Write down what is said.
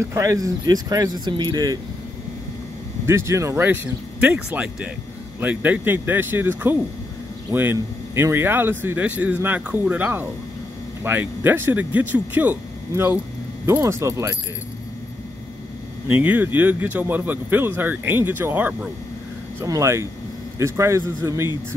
It's crazy to me that this generation thinks like that. Like, they think that shit is cool, when in reality, that shit is not cool at all. Like, that shit'll get you killed, you know, doing stuff like that. And you'll get your motherfucking feelings hurt and get your heart broke. So I'm like, it's crazy to me.